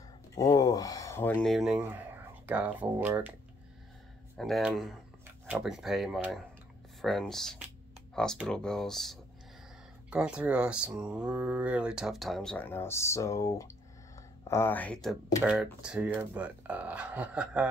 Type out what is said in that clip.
Whoa, what an evening. Got off of work and then helping pay my friends' hospital bills. Going through some really tough times right now, so I hate to bear it to you, but.